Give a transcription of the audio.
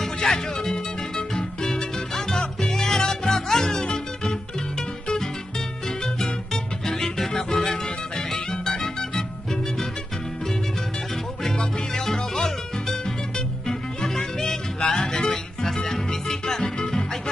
Muchachos. Vamos, quiero otro gol. Qué lindo está jugando ese ahí, compadre. El público pide otro gol. Yo también. La defensa se anticipa. Hay